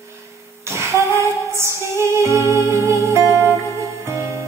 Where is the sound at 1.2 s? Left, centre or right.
Right.